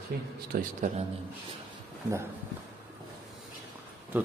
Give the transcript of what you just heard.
С той стороны. Да. Тут.